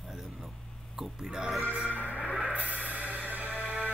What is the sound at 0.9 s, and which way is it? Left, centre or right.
Speech, centre.